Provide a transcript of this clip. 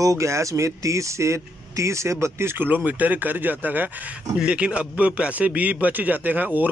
Gas में 30 से 32 kilometre कर जाता है, लेकिन अब पैसे भी बच जाते हैं और।